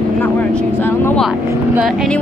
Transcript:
I'm not wearing shoes. I don't know why. But anyway.